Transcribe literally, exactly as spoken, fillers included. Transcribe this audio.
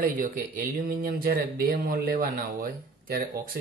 મળી ગયો કે એલ્યુમિનિયમ જ્યારે બે મોલ લેવાના હોય ત્યારે ઓક્સિજન.